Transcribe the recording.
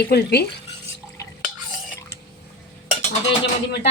कुल्फी. आता याच्यामध्ये मी.